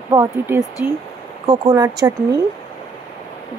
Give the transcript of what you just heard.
बहुत ही tasty coconut चटनी।